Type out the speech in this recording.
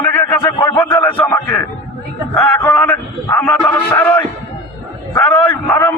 অনেকের কাছে কৈফত দিলেছে আমাকে। হ্যাঁ, এখন অনেক আমরা তো 13ই নভেম্বর।